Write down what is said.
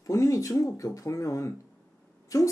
본인이 중국 교포면 중국